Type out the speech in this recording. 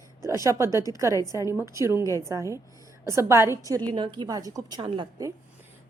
तर अशा पद्धतीत करायचं आहे आणि मग चिरून घ्यायचं आहे. असं बारीक चिरली ना की भाजी खूप छान लागते.